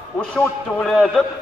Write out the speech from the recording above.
وشوت ولادك.